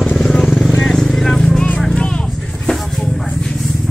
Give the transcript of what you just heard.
94.